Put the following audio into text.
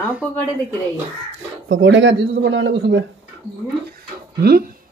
हाँ, पकौड़े दिख रही है। पकौड़े का दी तो बनाने को सुबह।